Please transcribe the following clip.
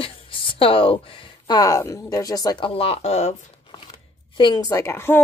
So there's just like a lot of things like at home.